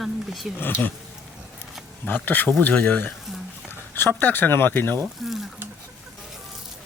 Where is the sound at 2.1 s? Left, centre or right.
Left.